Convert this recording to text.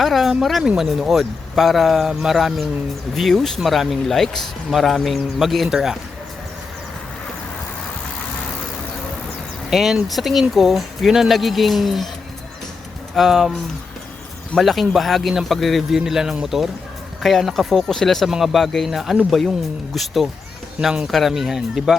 Para maraming manunood, para maraming views, maraming likes, maraming mag interact. And sa tingin ko, yun ang nagiging malaking bahagi ng pagre-review nila ng motor. Kaya nakafocus sila sa mga bagay na ano ba yung gusto ng karamihan, 'di ba?